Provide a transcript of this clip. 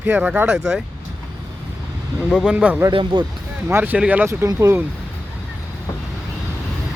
फेरा काढायचा आहे. बबन भरला टेम्पोत, मार्शल गेला सुटून पळून.